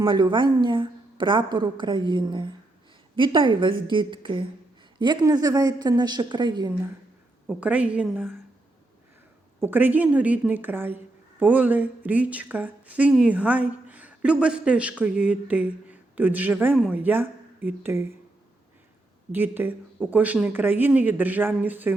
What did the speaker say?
Малювання прапор України. Вітаю вас, дітки! Як називається наша країна? Україна. Україну рідний край, поле, річка, синій гай, люба стежкою йти, тут живемо я і ти. Діти, у кожній країни є державні символи.